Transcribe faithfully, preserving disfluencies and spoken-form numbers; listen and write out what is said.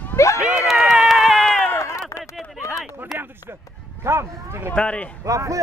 Bine! Asta e, fetele, hai! Cam! Tare!